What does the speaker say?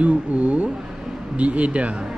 UO di Eda.